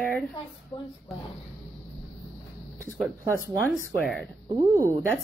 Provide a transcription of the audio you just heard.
Plus 1 squared. 2 squared plus 1 squared. Ooh, that's